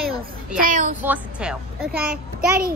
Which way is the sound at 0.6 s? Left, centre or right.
Centre.